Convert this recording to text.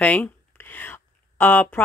Okay.